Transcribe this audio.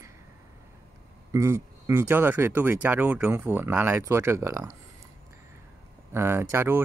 你交的税都被加州政府拿来做这个了。加州。